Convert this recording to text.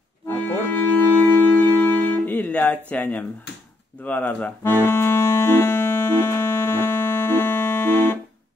Аккорд. И ля тянем два раза.